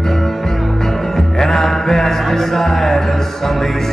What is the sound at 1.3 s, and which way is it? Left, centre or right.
Mantra, centre.